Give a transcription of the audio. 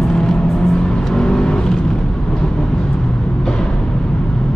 (no speech)